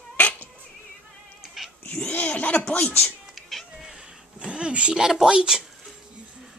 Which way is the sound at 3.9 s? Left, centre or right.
Centre.